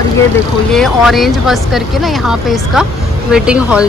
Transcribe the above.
ये देखो, ये ऑरेंज बस करके ना यहाँ पे इसका वेटिंग हॉल।